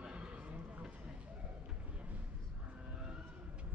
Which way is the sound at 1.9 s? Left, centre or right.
Right.